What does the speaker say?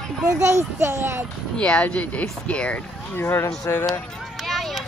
Did they say it? Yeah, JJ's scared. You heard him say that? Yeah.